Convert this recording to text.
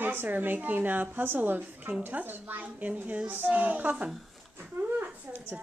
Kids are making a puzzle of King Tut in his coffin. It's a